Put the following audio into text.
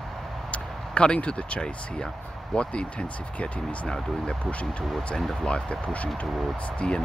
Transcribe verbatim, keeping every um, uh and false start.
Cutting to the chase here, what the intensive care team is now doing, they're pushing towards end of life, they're pushing towards D N